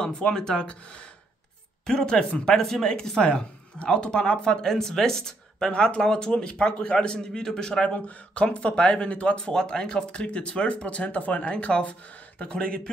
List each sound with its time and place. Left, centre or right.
0.0 s speech: centre
0.7 s speech: left
1.9 s speech: centre
3.2 s speech: left
5.7 s speech: left
7.8 s speech: left
9.4 s speech: centre